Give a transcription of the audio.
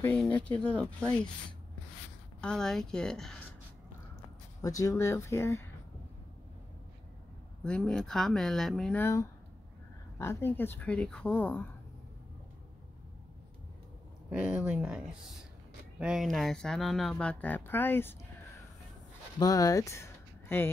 Pretty nifty little place. I like it. Would you live here? Leave me a comment, let me know. I think it's pretty cool. Really nice. Very nice. I don't know about that price, but hey.